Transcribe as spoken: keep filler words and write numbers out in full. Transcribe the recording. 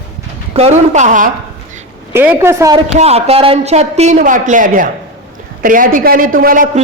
करून पहा. एकसारख्या आकारांच्या तीन बाटल्या घ्या. तर या ठिकाणी तुम्हाला.